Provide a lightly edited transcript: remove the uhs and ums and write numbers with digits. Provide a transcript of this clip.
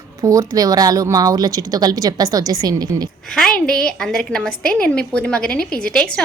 పూర్తి వివరాలు మా ఊర్లో చిట్టుతో కలిపి చెప్పేస్తే వచ్చేసింది. హాయ్ అండి, అందరికీ నమస్తే. నేను మీ పూర్ణిమగిరిని పీజీ టేక్స్.